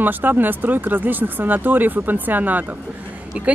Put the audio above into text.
Масштабная стройка различных санаториев и пансионатов. И,